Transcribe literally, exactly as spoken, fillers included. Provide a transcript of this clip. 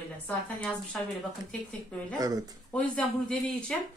Zaten yazmışlar böyle, bakın tek tek böyle. Evet. O yüzden bunu deneyeceğim.